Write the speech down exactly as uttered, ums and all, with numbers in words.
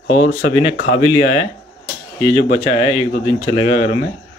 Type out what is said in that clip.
और सभी ने खा भी लिया है। ये जो बचा है एक दो दिन चलेगा घर में।